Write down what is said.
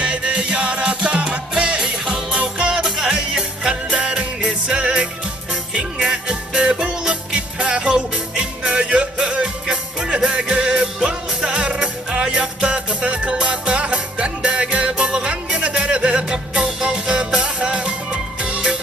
Яратам, эй, һылыу ҡыҙыҡай, хәлдәрең нисек? Һиңә эҫе булып китһә һыу инә йөккә. Күлдәге балыҡтар аяҡты ҡытыҡлата, тәндәге булған йөндәрҙе ҡапыл ҡалҡыта.